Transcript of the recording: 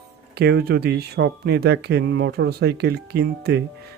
কেউ যদি স্বপ্নে দেখেন মোটরসাইকেল কিনতে,